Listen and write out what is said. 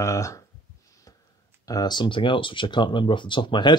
something else, which I can't remember off the top of my head.